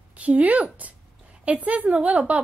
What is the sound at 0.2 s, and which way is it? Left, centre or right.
A woman's voice, right.